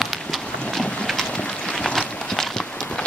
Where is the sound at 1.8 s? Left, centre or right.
Centre.